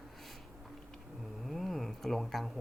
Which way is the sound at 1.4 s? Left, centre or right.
Centre.